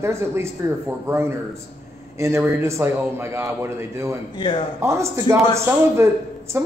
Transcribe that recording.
There's at least 3 or 4 groaners in there where you're just like, oh my God, what are they doing? Yeah. Honest to God, some of